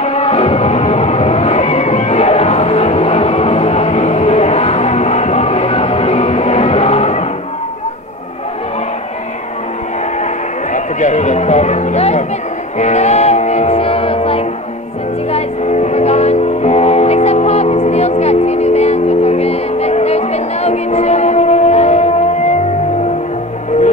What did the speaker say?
I forget who they're covering, but they're There's been no good shows like since you guys were gone. Except Paul Castile's got two new bands, which are good, but there's been no good shows.